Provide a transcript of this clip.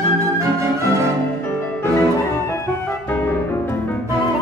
(no speech)